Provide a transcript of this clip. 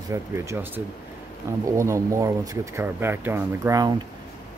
Have to be adjusted. But we'll know more once we get the car back down on the ground.